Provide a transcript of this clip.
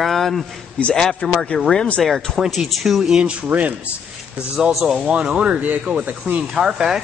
On these aftermarket rims, they are 22-inch rims. This is also a one-owner vehicle with a clean Carfax.